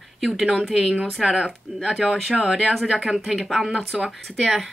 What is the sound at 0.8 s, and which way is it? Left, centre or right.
Speech, right.